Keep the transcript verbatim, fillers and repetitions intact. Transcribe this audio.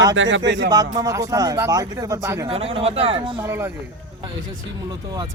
দেখা পেলাম। বাঘ মামা কোথায়? বাঘ দেখতে পাচ্ছি না। জনগণ হতাশ। ভালো লাগে। এসেছি মূলত।